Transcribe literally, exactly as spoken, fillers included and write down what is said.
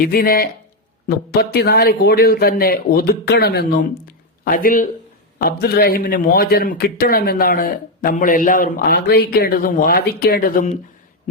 ഇതിനെ മുപ്പത്തിനാല് കോടിയിൽ തന്നെ ഒതുക്കണമെന്നും അതിൽ അബ്ദുൾ റഹീമിന് മോചനം കിട്ടണമെന്നാണ് നമ്മളെല്ലാവരും ആഗ്രഹിക്കേണ്ടതും വാദിക്കേണ്ടതും.